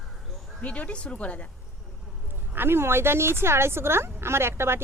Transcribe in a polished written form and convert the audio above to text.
ভিডিওটি শুরু করা যাক। আমি ময়দা নিয়েছি 250 গ্রাম, আমার একটা বাটি।